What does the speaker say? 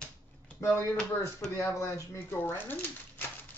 Metal Universe for the Avalanche, Mikko Rantanen.